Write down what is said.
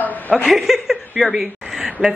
Okay, BRB. Let's